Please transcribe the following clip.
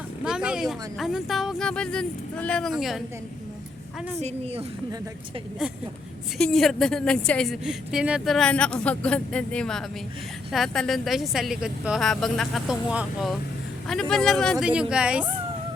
Mami, Ikaw yung ano, anong tawag nga ba dun sa larong Ang yun? content mo. Anong Senior na nag-Chinese ka. Senior na nag-Chinese. Tinuturuan ako mag-content ni Mami. Tatalon daw siya sa likod ko habang nakatungo ako. Ano ba laruan doon you guys?